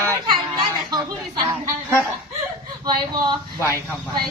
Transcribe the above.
พูดไทยไม่ได้แต่เขาพูดอีสานได้ ไว้บอ ไหวครับไหว